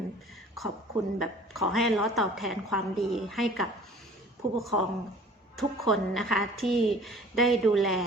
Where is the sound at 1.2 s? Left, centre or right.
Centre.